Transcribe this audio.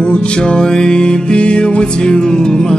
Joy be with you, my.